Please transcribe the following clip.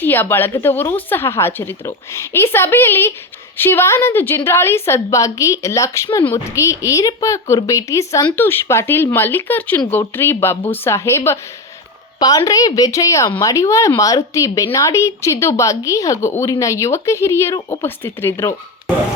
ಬಳಗದವರು ಸಹ ಹಾಜರಿದ್ದರು. ಈ ಸಭೆಯಲ್ಲಿ ಶಿವಾನಂದ ಜಿಂದ್ರಾಳಿ, ಸದ್ಭಾಗಿ, ಲಕ್ಷ್ಮಣ್ ಮುತ್ಗಿ, ಈರಪ್ಪ ಕುರ್ಬೇಟಿ, ಸಂತೋಷ್ ಪಾಟೀಲ್, ಮಲ್ಲಿಕಾರ್ಜುನ್ ಗೋಟ್ರಿ, ಬಾಬು ಸಾಹೇಬ್ ಪಾಂಡ್ರೆ, ವಿಜಯ ಮಡಿವಾಳ್, ಮಾರುತಿ ಬೆನ್ನಾಡಿ, ಚಿದ್ದು ಬಾಗಿ ಹಾಗೂ ಊರಿನ ಯುವಕ ಹಿರಿಯರು ಉಪಸ್ಥಿತರಿದ್ದರು.